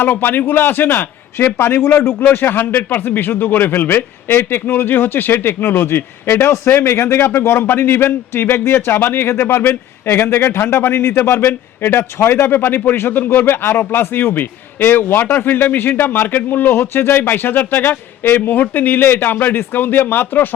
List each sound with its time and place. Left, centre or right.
0.0 s a man's voice: left